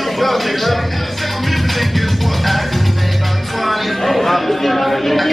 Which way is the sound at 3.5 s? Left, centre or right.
Centre.